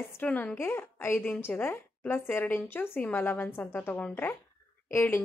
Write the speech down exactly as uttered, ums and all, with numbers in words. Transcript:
ಎಷ್ಟು ನನಗೆ ಐದು ಇಂಚಿದೆ, ಪ್ಲಸ್ ಎರಡು ಇಂಚು ಸೀಮ್ ಅಲವೆನ್ಸ್ ಅಂತ ತೊಗೊಂಡ್ರೆ ಏಳು ಇಂಚ್.